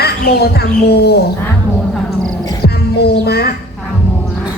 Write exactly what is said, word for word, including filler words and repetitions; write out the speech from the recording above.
โมธัมโม นะโมธัมโม ธัมโมมะ ธัมโมมะ